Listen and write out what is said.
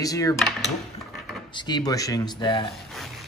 These are your ski bushings that